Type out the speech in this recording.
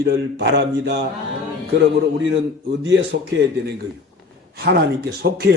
바랍니다. 그러므로 우리는 어디에 속해야 되는 거예요? 하나님께 속해야.